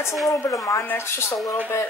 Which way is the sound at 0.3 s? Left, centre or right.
Left.